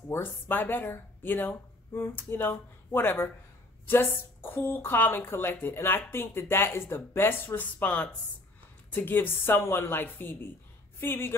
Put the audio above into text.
Worse by better, you know, whatever. Just cool, calm, and collected. And I think that that is the best response to give someone like Feby. Feby,